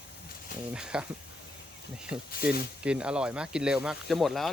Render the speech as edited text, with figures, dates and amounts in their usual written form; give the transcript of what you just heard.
นี่นะครับ นี่กินกินอร่อยมากกินเร็วมากจะหมดแล้ว